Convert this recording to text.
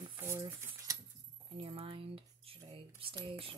And forth in your mind. Should I stay? Should